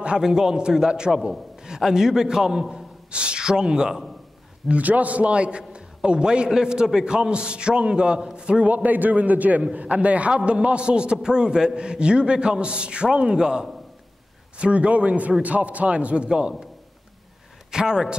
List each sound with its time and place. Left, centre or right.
0.2 s a man's voice: centre
3.1 s speech: right
4.6 s a man's voice: right
8.6 s a man's voice: right
16.3 s a man's voice: centre
17.6 s a man's voice: centre